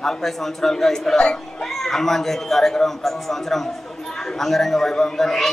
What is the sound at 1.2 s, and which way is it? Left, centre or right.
Speech, centre.